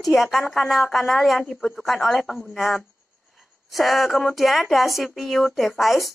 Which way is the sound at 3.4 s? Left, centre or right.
Centre.